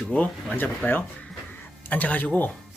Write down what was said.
그리고 앉아볼까요? 앉아가지고.